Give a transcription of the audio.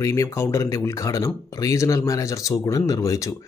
Premium കൗണ്ടറിന്റെ ഉദ്ഘാടനം regional manager Sugunan നിർവഹിച്ചു.